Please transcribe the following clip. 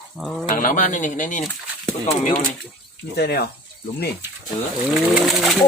หลังบ้านนี่ นี่ ในนี่ นี่ กล้องแมวนี่ นี่ใจ้แนว หลุมนี่ เออ โอ้